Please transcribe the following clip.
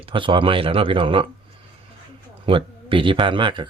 พ.ศ. ใหม่แล้วเนาะพี่น้องเนาะ งวดปีที่ผ่านมาก็